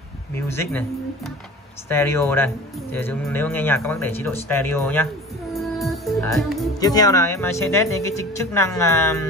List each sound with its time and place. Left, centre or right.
0.5 s speech: centre
5.5 s music: centre
6.8 s speech: centre